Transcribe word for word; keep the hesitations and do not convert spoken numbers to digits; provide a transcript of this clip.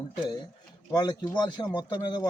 ఉంటే వాళ్ళకి ఇవ్వాల్సిన మొత్తం మీద.